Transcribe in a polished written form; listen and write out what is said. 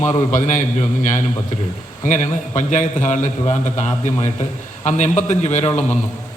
ഒരു 10,000 രൂപ വന്നു, ഞാനും 10 രൂപ ഇട്ടു. അങ്ങനെയാണ് പഞ്ചായത്ത് ഹാളിൽ ട്രിവാൻഡ്രത്ത് ആദ്യമായിട്ട് അന്ന് 85 പേരോളം വന്നു.